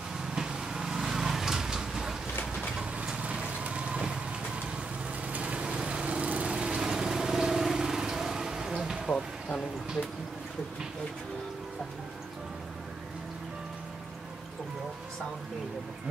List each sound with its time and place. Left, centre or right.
0.2 s vehicle: centre
2.8 s vehicle: right
5.3 s vehicle: right